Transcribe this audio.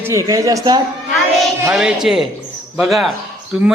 कशाचे असतात? हवेचे. बघा तुम्ही.